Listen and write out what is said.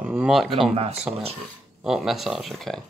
Might come out. Oh, massage, okay.